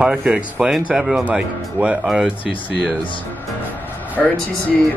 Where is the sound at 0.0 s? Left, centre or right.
Centre.